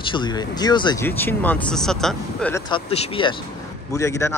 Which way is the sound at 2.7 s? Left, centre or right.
Centre.